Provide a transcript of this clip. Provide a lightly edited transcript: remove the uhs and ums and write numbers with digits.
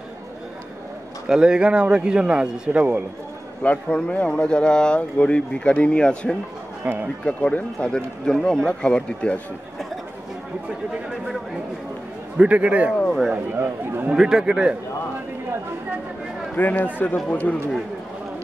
তাহলে এখানে আমরা কি জন্য আসি সেটা বলো। প্ল্যাটফর্মে আমরা যারা গরিব ভিখারিনী আছেন, ভিক্ষা করেন, তাদের জন্য আমরা খাবার দিতে আসি। ভিড়টা কেটে যাক, ভিড়টা কেটে যাক। ট্রেন এসছে তো প্রচুর ভিড়।